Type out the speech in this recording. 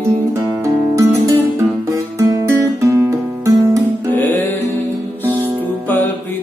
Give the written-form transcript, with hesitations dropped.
Es tu palpitar.